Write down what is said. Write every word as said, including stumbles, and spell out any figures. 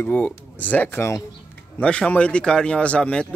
Zecão. Nós chamamos ele de carinhosamente.